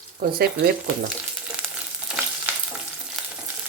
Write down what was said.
కొంతసేపు వేపుకుందాం.